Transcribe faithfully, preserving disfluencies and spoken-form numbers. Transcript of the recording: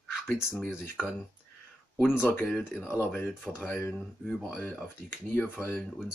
spitzenmäßig kann. Unser Geld in aller Welt verteilen, überall auf die Knie fallen, uns.